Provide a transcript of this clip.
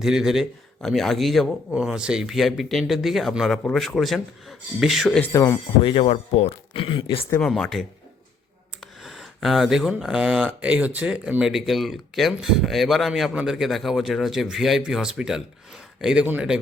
ধীরে ধীরে আমি এগিয়ে যাব সেই ভিআইপি টেন্টের দিকে। আপনারা প্রবেশ করেছেন বিশ্ব ইজতেমা হয়ে যাওয়ার পর ইজতেমা মাঠে। দেখুন, এই হচ্ছে মেডিকেল ক্যাম্প। এবার আমি আপনাদেরকে দেখাবো যেটা হচ্ছে ভিআইপি হসপিটাল। এই দেখুন, এটা।